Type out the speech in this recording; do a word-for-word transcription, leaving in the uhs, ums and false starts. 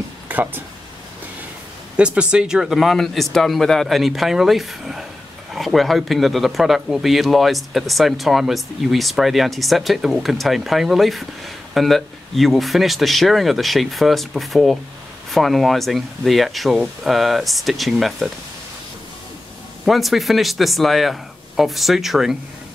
Cut. This procedure at the moment is done without any pain relief. We're hoping that the product will be utilized at the same time as we spray the antiseptic that will contain pain relief, and that you will finish the shearing of the sheep first before finalizing the actual uh, stitching method. Once we finish this layer of suturing,